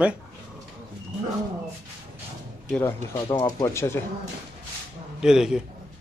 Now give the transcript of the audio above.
ये रहा, दिखाता हूँ आपको अच्छे से। ये देखिए।